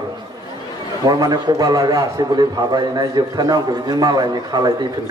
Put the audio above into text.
মই মানে ক'ব লগা আছে বুলি ভাবাই নাই, जोबथारनायाव आंखौ बिदिनो मालायनि खालाय दैफोन।